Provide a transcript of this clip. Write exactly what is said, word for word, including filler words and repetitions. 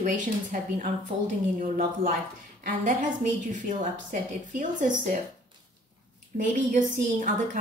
Situations have been unfolding in your love life, and that has made you feel upset. It feels as if maybe you're seeing other